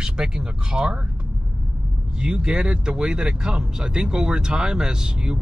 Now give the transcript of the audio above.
Speccing a car, you get it the way that it comes. I think over time, as you